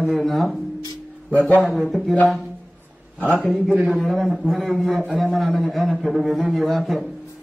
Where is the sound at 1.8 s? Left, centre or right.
Centre.